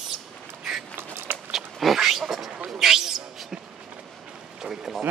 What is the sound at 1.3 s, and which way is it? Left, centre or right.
Walk, right.